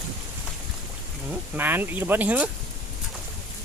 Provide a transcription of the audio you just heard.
หมานอีกบ่นี่หือ